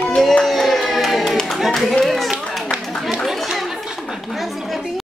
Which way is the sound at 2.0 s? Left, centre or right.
Centre.